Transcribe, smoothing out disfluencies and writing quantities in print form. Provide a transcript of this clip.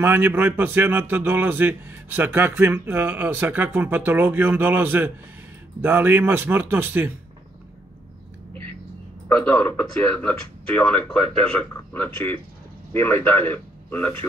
Manji broj pacijenata dolazi, sa kakvom patologijom dolaze, da li ima smrtnosti? Pa dobro, pacijent, znači one koje je težak, znači ima i dalje, znači.